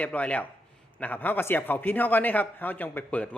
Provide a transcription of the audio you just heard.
รียบร้อยแล้ว นะครับเฮาก็เสียบเข้าพินเฮาก่อนนะครับเฮาจึงไปเปิด